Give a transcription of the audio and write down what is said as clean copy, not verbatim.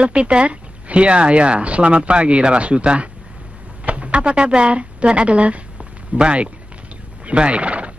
Peter. Ya, selamat pagi, Larasuta. Apa kabar, Tuan Adolf? Baik, baik.